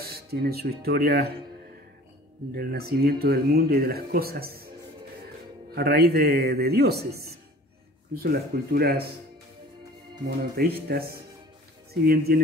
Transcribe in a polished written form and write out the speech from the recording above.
Tienen su historia del nacimiento del mundo y de las cosas a raíz de dioses. Incluso las culturas monoteístas, si bien tienen